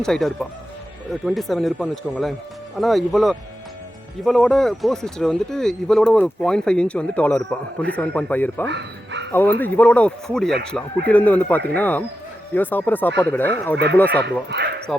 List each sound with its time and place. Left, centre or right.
0.0 s speech: centre